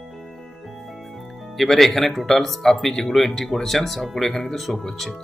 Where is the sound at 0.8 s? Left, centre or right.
Centre.